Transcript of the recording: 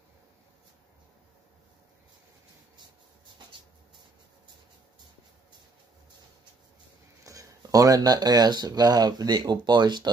Olen näköjään vähän niinku pois.